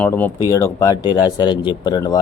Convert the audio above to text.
137 ఒక పార్టీ రాశారని చెప్పారండి.